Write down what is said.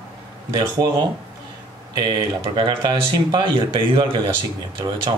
del juego, la propia carta de Simpa y el pedido al que le asigne. Te lo echa un